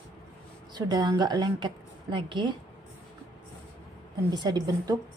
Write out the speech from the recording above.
Sudah nggak lengket lagi dan bisa dibentuk.